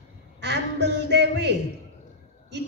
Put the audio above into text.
Amble their way.